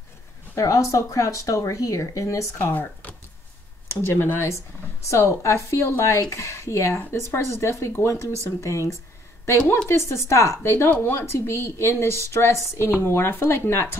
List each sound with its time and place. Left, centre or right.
0.6 s speech: left
2.6 s speech: left
3.9 s speech: left
5.0 s speech: left
10.9 s speech: left